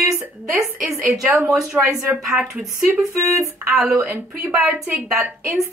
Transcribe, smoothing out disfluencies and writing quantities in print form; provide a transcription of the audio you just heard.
This is a gel moisturizer packed with superfoods, aloe and prebiotic that instantly